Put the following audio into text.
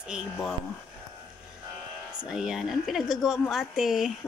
Able. So, ayan. Ano pinagagawa mo, ate?